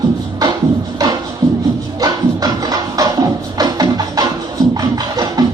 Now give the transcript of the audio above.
(no speech)